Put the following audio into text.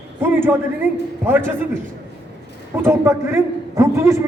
Bu mücadelenin parçasıdır. Bu toprakların kurtuluş